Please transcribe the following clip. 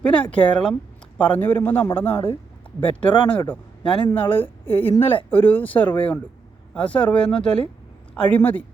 പിന്നെ കേരളം പറഞ്ഞു വരുമ്പോൾ നമ്മുടെ നാട് ബെറ്ററാണ് കേട്ടോ. ഞാൻ ഇന്നലെ ഒരു സർവേ കണ്ടു. ആ സർവേ എന്ന് വെച്ചാൽ അഴിമതി.